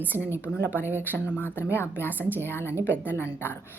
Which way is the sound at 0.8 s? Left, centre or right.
Left.